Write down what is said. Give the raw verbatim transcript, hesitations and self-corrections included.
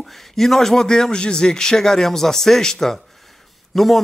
E nós podemos dizer que chegaremos à sexta no momento.